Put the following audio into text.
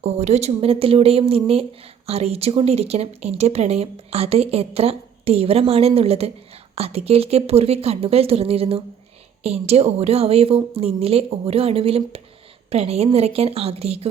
ഓരോ ചുംബനത്തിലൂടെയും നിന്നെ അറിയിച്ചുകൊണ്ടിരിക്കണം എൻ്റെ പ്രണയം, അത് എത്ര തീവ്രമാണെന്നുള്ളത്. അത് കേൾക്കെ പൂർവി കണ്ണുകൾ തുറന്നിരുന്നു. എൻ്റെ ഓരോ അവയവവും നിന്നിലെ ഓരോ അണുവിലും പ്രണയം നിറയ്ക്കാൻ ആഗ്രഹിക്കുക.